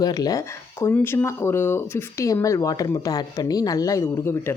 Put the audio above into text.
சுகரில் கொஞ்சமாக ஒரு 50 ml water மட்டும் ஆட் பண்ணி நல்லா இது உருக விட்டுறணும்.